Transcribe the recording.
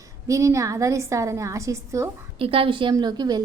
దీనిని ఆదరిస్తారని ఆశిస్తూ ఇక విషయంలోకి.